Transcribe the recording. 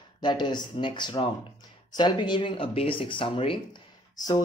that is Nextround. So I'll be giving a basic summary. So